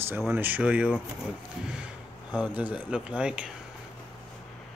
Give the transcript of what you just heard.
I want to show you how does it look like.